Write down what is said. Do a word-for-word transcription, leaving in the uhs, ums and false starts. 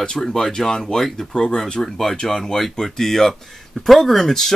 It's written by John White. The program is written by John White, but the uh, the program itself.